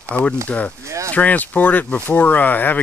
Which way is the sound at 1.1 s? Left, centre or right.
Left.